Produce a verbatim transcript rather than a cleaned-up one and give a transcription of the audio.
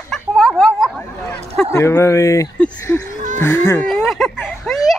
Here, mommy.